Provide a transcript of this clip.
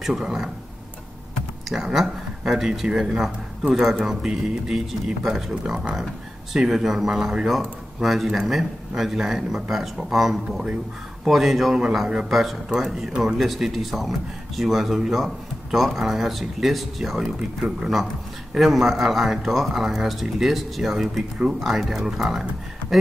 ဖြုတ်ထားလိုက်ရပြီနော်။အဲဒီဒီပဲနော်။သူ့ကြောင့်ကျွန်တော် BADGE batch လို့ပြောင်းထားလိုက်မယ်။ save ပြီးကျွန်တော်ဒီမှာလာပြီးတော့ run ကြည့်လိုက်မယ်။ run ကြည့်လိုက်ရင်ဒီမှာ batch ပေါ့၊ဘာမှမပေါ်သေးဘူး။ပေါ်ချင်းကျွန်တော်ဒီမှာလာပြီးတော့ batch အတွက်ဟို list လေးတည်ဆောက်မယ်။ u1 ဆိုပြီးတော့ .list list group group လို့နော်။အဲ့ဒီမှာ li.list list group group item လို့ထားလိုက်မယ်။ အဲ့